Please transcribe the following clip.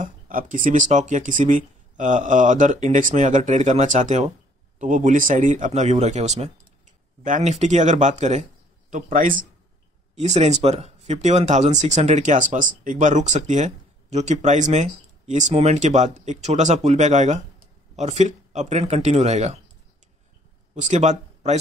आप किसी भी स्टॉक या किसी भी अदर इंडेक्स में अगर ट्रेड करना चाहते हो तो वो बुलिश साइड ही अपना व्यू रखे उसमें। बैंक निफ्टी की अगर बात करें तो प्राइस इस रेंज पर 51,600 के आसपास एक बार रुक सकती है, जो कि प्राइस में इस मोमेंट के बाद एक छोटा सा पुल बैक आएगा और फिर up trend continue रहेगा। उसके बाद प्राइस।